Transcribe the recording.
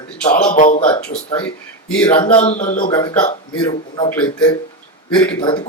చాలా బాగుగా అచ్చొస్తాయి. ఈ రంగాలలో గనక మీరు ఉన్నట్లయితే వీరికి ప్రతికూల.